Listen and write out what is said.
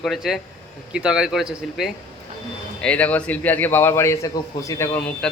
করেছে। কি তরকারি করেছে শিল্পী? এই দেখো শিল্পী আজকে বাবার বাড়ি এসে খুব খুশি, দেখো মুখটা।